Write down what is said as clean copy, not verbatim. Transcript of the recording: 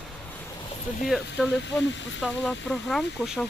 Собі в телефон поставила програмку, що.